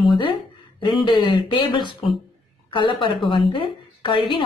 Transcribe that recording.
போது 2 table spoon கடலப்பருப்பு வந்து கழுவி.